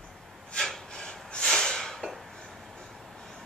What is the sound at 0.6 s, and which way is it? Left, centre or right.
Snort, centre.